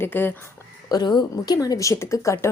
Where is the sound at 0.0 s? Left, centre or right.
Left.